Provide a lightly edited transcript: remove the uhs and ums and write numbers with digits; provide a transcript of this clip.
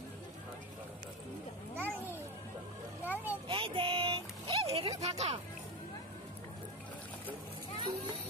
এই দে, এখানে ফাঁকা।